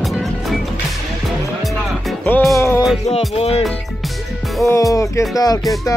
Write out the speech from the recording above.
Oh, what's up, boys? Oh, ¿qué tal? ¿Qué tal?